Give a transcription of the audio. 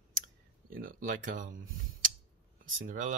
You know, like Cinderella.